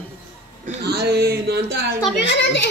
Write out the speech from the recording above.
Ayo, nanti. Tapi kan nanti.